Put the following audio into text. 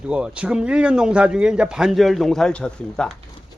그리고 지금 1년 농사 중에 이제 반절 농사를 졌습니다.